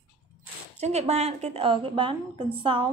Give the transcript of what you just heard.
អញ្ចឹងគេបានកន្សោម។